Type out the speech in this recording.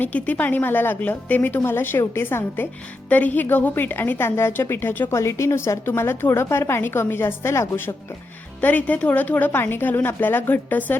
किती पाणी मला लागलं ते मी तुम्हाला शेवटी सांगते. तरीही गहू पीठ आणि तांदळाच्या पिठाच्या क्वालिटीनुसार तुम्हाला थोडंफार पाणी कमी जास्त लागू शकतं. तर इथे थोडं थोडं पाणी घालून आपल्याला घट्टसर.